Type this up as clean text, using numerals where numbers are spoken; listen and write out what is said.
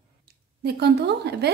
ଦେଖନ୍ତୁ, ଏବେ।